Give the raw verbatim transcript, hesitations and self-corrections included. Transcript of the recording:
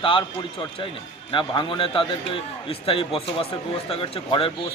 তার পরিচর্যাই নেই না। ভাঙনে তাদেরকে স্থায়ী বসবাসের ব্যবস্থা করছে, ঘরের ব্যবস্থা।